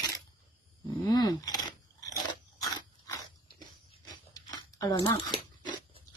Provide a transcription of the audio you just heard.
อร่อยมาก